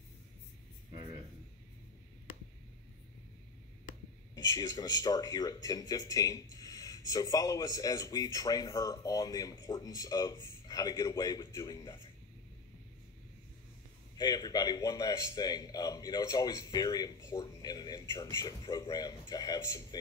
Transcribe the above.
Maybe. And she is going to start here at 10:15. So follow us as we train her on the importance of how to get away with doing nothing. Hey everybody, one last thing. You know, it's always very important in an internship program to have some things.